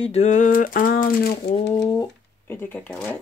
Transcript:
De 1 euro et des cacahuètes.